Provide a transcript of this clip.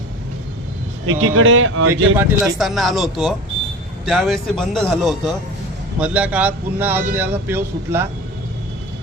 एकीकडे के के पाटील असताना आलो होतो, त्यावेळेस ते बंद झालं होतं. मधल्या काळात पुन्हा अजून याचा पेव सुटला.